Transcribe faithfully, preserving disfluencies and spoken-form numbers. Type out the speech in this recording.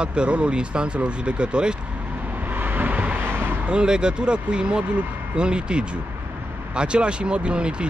Pe rolul instanțelor judecătorești în legătură cu imobilul în litigiu. Același imobil în litigiu.